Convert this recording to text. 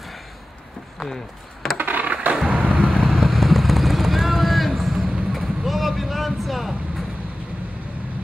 New Balance! Nova bilanca!